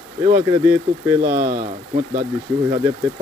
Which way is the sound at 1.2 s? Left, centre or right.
Right.